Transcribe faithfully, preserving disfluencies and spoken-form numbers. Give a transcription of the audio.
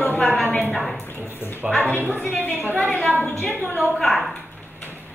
Parlamentar. Atribuții referitoare la bugetul local.